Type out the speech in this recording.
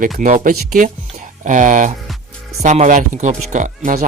Кнопочки. Сама верхня кнопочка.